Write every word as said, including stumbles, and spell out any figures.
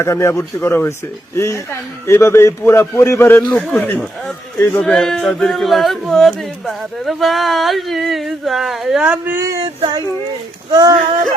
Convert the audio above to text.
ঢাকা নিয়ে ভর্তি করা হয়েছে। এই এইভাবে এই পুরা পরিবারের লোকগুলি এইভাবে তাদেরকে পরিবারের বাসি যায় আমি তাকে।